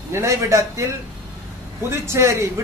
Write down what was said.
நினைவிடத்தில் புதுச்சேரி.